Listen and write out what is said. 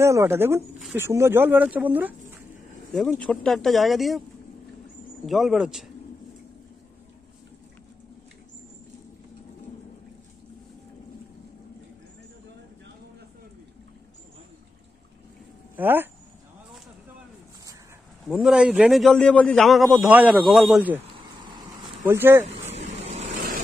Water. দেখুন কি সুন্দর জল বেরোচ্ছে বন্ধুরা, দেখুন ছোট্ট একটা জায়গা দিয়ে জল বেরোচ্ছে। হ্যাঁ বন্ধুরা, এই ড্রেনের জল দিয়ে বলছে জামা কাপড় ধোয়া যাবে, গোপাল বলছে।